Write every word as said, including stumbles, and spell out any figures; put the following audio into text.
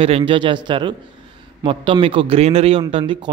మీరు ఎంజాయ్ చేస్తారు. మొత్తం మీకు గ్రీనరీ ఉంటుంది.